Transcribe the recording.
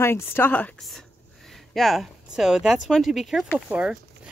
Buying stocks. Yeah, so that's one to be careful for.